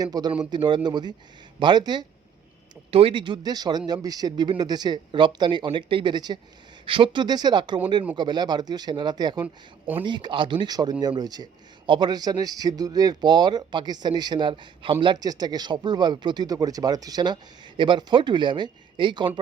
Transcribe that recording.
প্রধানমন্ত্রী নরেন্দ্র মোদী। ভারতে তৈরি যুদ্ধের সরঞ্জাম বিশ্বের বিভিন্ন দেশে রপ্তানি অনেকটাই বেড়েছে। শত্রু দেশের আক্রমণের মোকাবেলায় ভারতীয় সেনার হাতে এখন অনেক আধুনিক সরঞ্জাম রয়েছে। অপারেশনের সিঁদুরের পর পাকিস্তানি সেনার হামলার চেষ্টাকে সফলভাবে প্রতিহত করেছে ভারতীয় সেনা। এবার ফোর্ট উইলিয়ামে এই।